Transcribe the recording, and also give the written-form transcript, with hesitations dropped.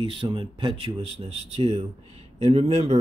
some impetuousness too. And remember,